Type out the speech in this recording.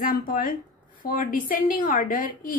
Example for descending order.